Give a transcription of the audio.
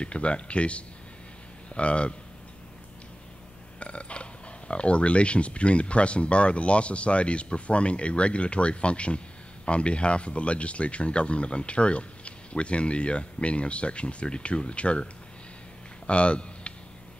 Of that case, or relations between the press and bar, the Law Society is performing a regulatory function on behalf of the legislature and government of Ontario within the meaning of Section 32 of the Charter.